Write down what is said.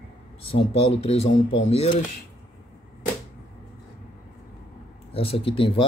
São Paulo 3-1 no Palmeiras. Essa aqui tem várias.